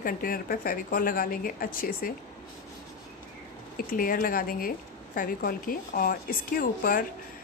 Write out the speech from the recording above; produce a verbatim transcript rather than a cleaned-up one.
Container पर फेविकॉल लगा लेंगे अच्छे से, एक लेयर लगा देंगे फेविकॉल की और इसके ऊपर।